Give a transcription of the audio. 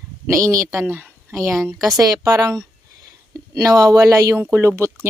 Nainitan na. Ayan. Kasi parang nawawala yung kulubot niya.